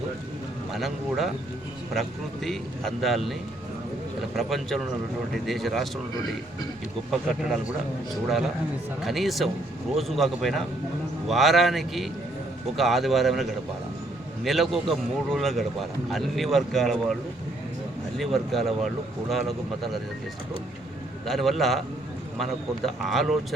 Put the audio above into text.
మనం కూడా ప్రకృతి అందాల్ని, ఇలా ప్రపంచంలో ఉన్నటువంటి దేశ రాష్ట్రంలో ఉన్నటువంటి ఈ గొప్ప కట్టడాలు కూడా చూడాలా. కనీసం రోజు కాకపోయినా వారానికి ఒక ఆదివారమైనా గడపాల, నెలకు ఒక 3 రోజులు గడపాల. అన్ని వర్గాల వాళ్ళు కులాలకు మతాలకు అతీతంగా చేసినప్పుడు దానివల్ల మనకు కొంత ఆలోచన.